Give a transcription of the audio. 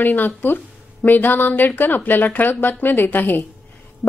आणि नागपूर, मेधा नांदेडकर आपल्याला ठळक बातम्या देत आहे.